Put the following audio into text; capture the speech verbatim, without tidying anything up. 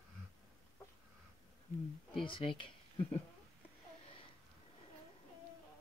Hm, die ist weg.